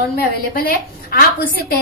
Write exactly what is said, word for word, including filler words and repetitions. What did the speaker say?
में अवेलेबल है, आप उससे।